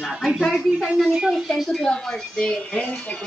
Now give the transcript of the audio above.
Ang charging time na nito is 10 to 12 hours din.